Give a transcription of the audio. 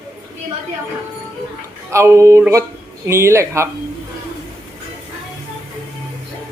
มีรสเดียวค่ะ เอารสนี้แหละครับ